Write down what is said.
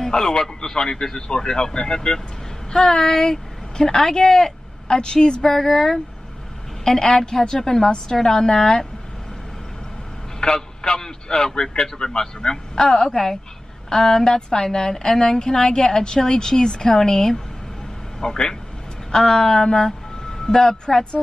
Hello, welcome to Sonic. This is Jorge. How can I help you? Hi, can I get a cheeseburger and add ketchup and mustard on that? Comes with ketchup and mustard, ma'am. Oh, okay. That's fine then. And then can I get a chili cheese coney? Okay. The pretzel